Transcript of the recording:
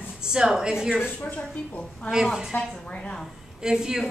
So if you're Trish, where's our people? I don't know, I'm texting them right now. If you've